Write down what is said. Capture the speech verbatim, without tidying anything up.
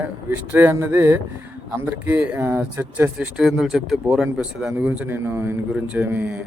History అనేది అందరికీ search చేస్తే హిస్టరీ ఎందుకు చెప్తే బోర్ అనిపిస్తుంది. అందు గురించి నేను దీని గురించి ఏమి.